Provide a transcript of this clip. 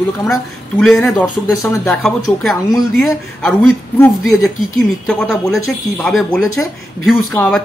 আমরা তুলে এনে দর্শকদের সামনে দেখাবো চোখে আঙুল দিয়ে আর উইথ প্রুফ দিয়ে যে কি কি মিথ্যে কথা বলেছে, কিভাবে বলেছে, ভিউজ কামাবার।